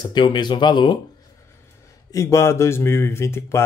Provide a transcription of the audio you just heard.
Ter o mesmo valor, igual a 2024.